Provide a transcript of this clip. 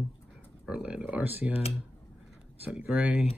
Orlando Arcia, Sonny Gray.